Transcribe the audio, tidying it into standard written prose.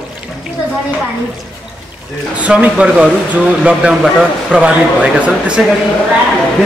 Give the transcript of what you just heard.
श्रमिक वर्गहरू जो लकडाउनबाट प्रभावित भएका छन्, त्यसै गरी।